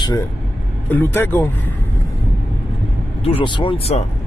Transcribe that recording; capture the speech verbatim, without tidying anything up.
Lutego. Dużo słońca.